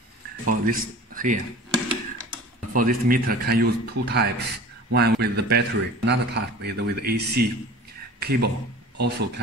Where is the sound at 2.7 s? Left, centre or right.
Right.